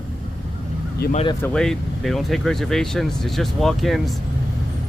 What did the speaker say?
You might have to wait. They don't take reservations. It's just walk-ins.